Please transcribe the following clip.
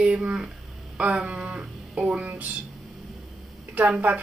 Geben. Und dann bei